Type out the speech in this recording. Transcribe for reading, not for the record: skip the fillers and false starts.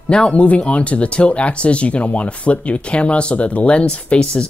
Now moving on to the tilt axis, you're going to want to flip your camera so that the lens faces